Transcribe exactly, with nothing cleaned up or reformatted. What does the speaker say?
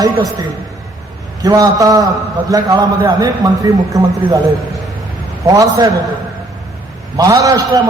नाईक असतील किंवा आता मधल्या काळामध्ये अनेक मंत्री, मुख्यमंत्री झाले, पवारसाहेब होते. महाराष्ट्रामध्ये.